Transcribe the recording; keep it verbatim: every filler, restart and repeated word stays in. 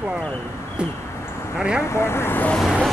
Flowers. Howdy, howdy, partner.